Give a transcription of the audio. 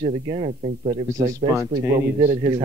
It again, I think, but it was like basically what we did at his